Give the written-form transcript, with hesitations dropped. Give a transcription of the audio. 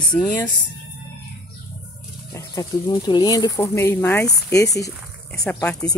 Vai ficar tudo muito lindo. Formei mais essa partezinha.